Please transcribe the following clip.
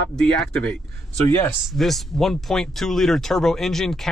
Deactivate. So yes, this 1.2 liter turbo engine can